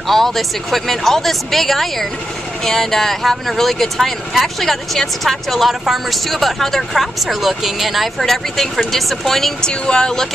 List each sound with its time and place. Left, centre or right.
0.1 s speech: centre
9.7 s speech: centre